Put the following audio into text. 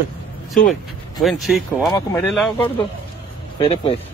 Sube. Buen chico, vamos a comer helado, gordo. Espere pues.